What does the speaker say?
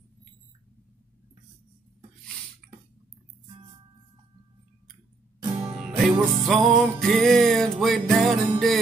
They were farm kids way down in